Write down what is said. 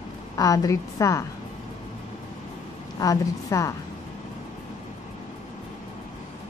อาดริซา อาดริซา.